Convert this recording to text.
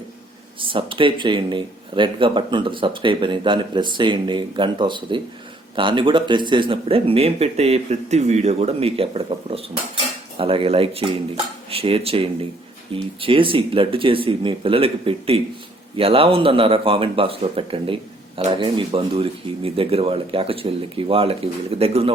Subscribe చేయండి. రెడ్గా button ఉంటుంది సబ్స్క్రైబ్ అని, దాన్ని ప్రెస్ చేయండి, గంట వస్తుంది. దాన్ని కూడా ప్రెస్ చేసినప్పుడే మేము పెట్టే ప్రతి వీడియో కూడా మీకు ఎప్పటికప్పుడు వస్తుంది. అలాగే లైక్ చేయండి, షేర్ చేయండి. ఈ చేసి లడ్డు చేసి మీ పిల్లలకి పెట్టి ఎలా ఉందన్నారా కామెంట్ బాక్స్లో పెట్టండి. అలాగే మీ బంధువులకి, మీ దగ్గర వాళ్ళకి, అక్క చెల్లెలకి, వాళ్ళకి వీళ్ళకి దగ్గర ఉన్న.